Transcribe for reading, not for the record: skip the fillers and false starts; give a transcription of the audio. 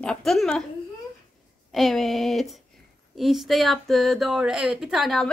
Yaptın mı? Evet. İşte yaptı. Doğru. Evet, bir tane almak.